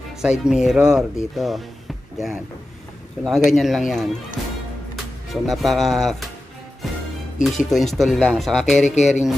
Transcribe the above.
Side mirror dito. Diyan. So nakaganyan lang yan. So napaka easy to install lang. Saka carry-carrying.